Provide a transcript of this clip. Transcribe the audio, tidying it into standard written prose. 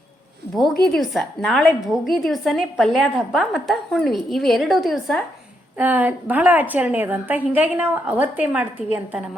ಭೋಗಿ ದಿವಸ, ನಾಳೆ ಭೋಗಿ ದಿವಸನೇ ಪಲ್ಯದ ಹಬ್ಬ ಮತ್ತು ಹುಣ್ಣಿಮೆ, ಇವೆರಡು ದಿವಸ ಬಹಳ ಆಚರಣೆ ಅದಂತ. ಹೀಗಾಗಿ ನಾವು ಅವತ್ತೇ ಮಾಡ್ತೀವಿ ಅಂತ ನಮ್ಮ.